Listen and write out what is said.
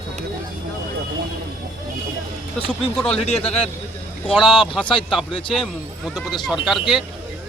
তো supreme court already এটাকে কড়া ভাষায় তাপড়েছে মধ্যপ্রদেশ সরকারকে।